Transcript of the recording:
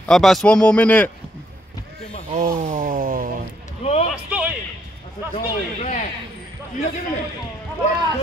Abbas, one more minute. Oh. That's not it. That's not it. You're not giving it.